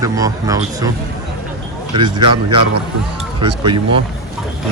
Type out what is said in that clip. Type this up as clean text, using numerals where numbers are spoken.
Йдемо на оцю різдвяну ярмарку, щось поїмо.